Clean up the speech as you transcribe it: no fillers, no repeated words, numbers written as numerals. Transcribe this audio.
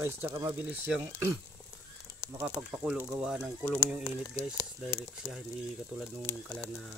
Guys, tsaka mabilis siyang makapagpakulo gawa ng kulong yung init guys. Direct siya, hindi katulad nung kalan na.